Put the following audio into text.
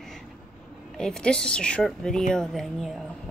If this is a short video, then yeah.